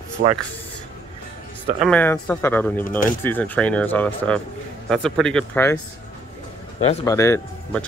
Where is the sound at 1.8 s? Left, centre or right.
Centre.